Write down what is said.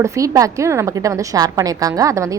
ஃபீட்பேக்கையும் நம்ம கிட்ட வந்து ஷேர் பண்ணியிருக்காங்க. அதை வந்து.